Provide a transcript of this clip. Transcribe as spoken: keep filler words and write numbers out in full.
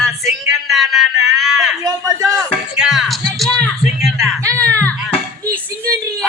சிங்கம்டா நானு. ஐயோ மச்சான். சிங்கம். சிங்கம்டா. ஏங்க, நீ சிங்கன்றிய.